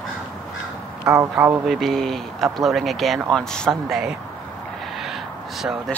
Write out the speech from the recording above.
I'll probably be uploading again on Sunday. So this